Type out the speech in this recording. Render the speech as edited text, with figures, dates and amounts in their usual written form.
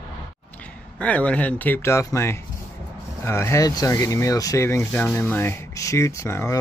Alright, I went ahead and taped off my head so I don't get any metal shavings down in my chutes, my oil.